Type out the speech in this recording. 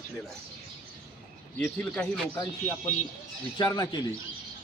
आहे. येथील काही लोकांशी आपण विचारणा केली.